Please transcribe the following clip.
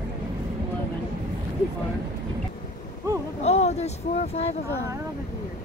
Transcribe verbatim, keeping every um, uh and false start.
Eleven. Four. Oh, there's four or five of them.